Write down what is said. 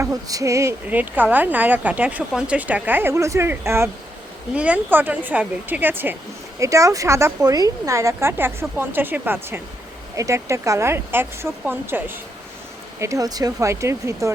হচ্ছে red colour Naira কাট 150 টাকায়। এগুলো হচ্ছে linen cotton fabric, ঠিক আছে। এটাও সাদা পরি নায়রা কাট 150-এ পাচ্ছেন। এটা একটা কালার 150। এটা হচ্ছে হোয়াইটের ভিতরে।